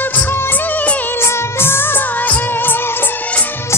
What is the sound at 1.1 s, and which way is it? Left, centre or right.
Music of bollywood, left.